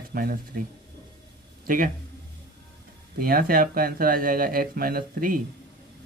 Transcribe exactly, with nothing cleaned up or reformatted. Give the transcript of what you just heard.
X minus three, ठीक है। तो यहाँ से आपका आंसर आ जाएगा x minus three.